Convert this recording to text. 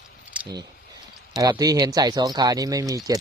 นี่ นะครับที่เห็นใส่สองขานี้ไม่มีเจ็บ